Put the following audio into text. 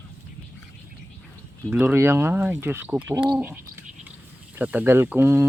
Gloria nga, Diyos ko po. Sa tagal kong